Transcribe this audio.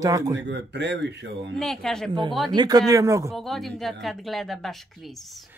Tako je. Nego je previše ono. Ne, kaže, pogodim Nikad nije mnogo. Pogodim ga kad gleda baš kviz.